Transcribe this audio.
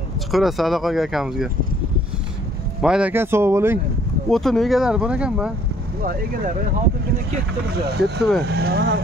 Chiqaverasiz aloqaga akamizga. Mayli aka, sog' bo'ling. O'tin egalari bor ekanmi? Ular egalari hozirgina ketdi biza. Ketdimi?